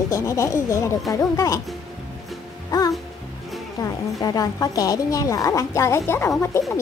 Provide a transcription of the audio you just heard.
Vậy nãy để y vậy là được rồi đúng không các bạn? Đúng không? Trời ơi, rồi rồi, thôi kệ đi nha, lỡ rồi. Trời ơi chết rồi, bông hoa tuyết nó bị.